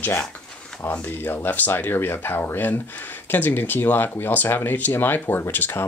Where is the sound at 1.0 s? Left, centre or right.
Left.